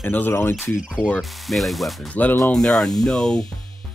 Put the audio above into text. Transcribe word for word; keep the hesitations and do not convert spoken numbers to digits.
And those are the only two core melee weapons, let alone there are no